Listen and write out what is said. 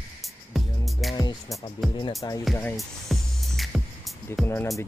Yan guys, nakabili na tayo guys. Hindi ko na.